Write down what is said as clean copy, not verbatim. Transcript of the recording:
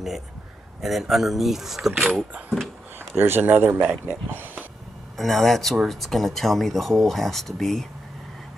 And then underneath the boat, there's another magnet. And now that's where it's going to tell me the hole has to be.